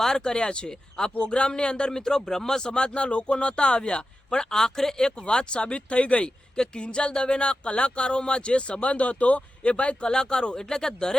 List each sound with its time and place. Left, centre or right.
0.0 s speech: left
1.9 s speech: centre
5.1 s speech: left
6.6 s speech: left
10.0 s speech: left